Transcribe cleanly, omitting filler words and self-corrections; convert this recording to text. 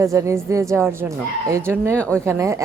নিচ দিয়ে যাওয়ার জন্য। এই জন্যে ওইখানে।